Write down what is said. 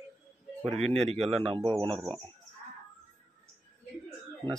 ஒரு விண்ணறிக்கையில் நம்ம உணர்றோம். என்ன?